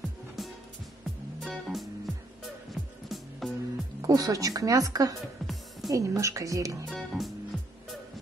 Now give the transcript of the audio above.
Кусочек мяска и немножко зелени.